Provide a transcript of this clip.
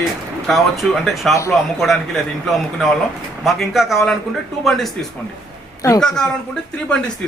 కావచ్చు, అంటే షాప్ లో అమ్ముకోవడానికి లేదా ఇంట్లో అమ్ముకునే వాళ్ళం. మాకు ఇంకా కావాలనుకుంటే టూ బండిల్స్ తీసుకోండి. ఇంకా కావాలనుకుంటే త్రీ బండిల్స్.